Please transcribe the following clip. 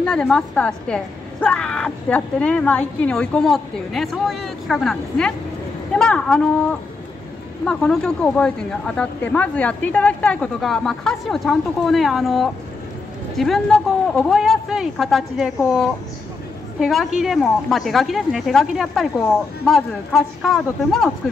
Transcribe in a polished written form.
んなでマスターして、うわーってやってね、まあ、一気に追い込もうっていうね、そういう企画なんですね。で、まあこの曲を覚えてにあたって、まずやっていただきたいことが、まあ、歌詞をちゃんとこうね、自分のこう覚えやすい形でこう手書きでも、まあ、手書きですね。手書きでやっぱりこうまず歌詞カードというものを作る。